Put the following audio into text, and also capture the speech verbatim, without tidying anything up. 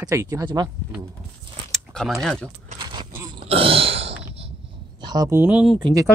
살짝 있긴 하지만 음, 감안해야죠. 하부는 굉장히 깔.